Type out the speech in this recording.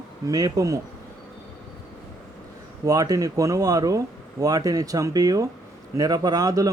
మేపుము. వాటిని కొనువారు వాటిని చంపియు నిరపరాధుల.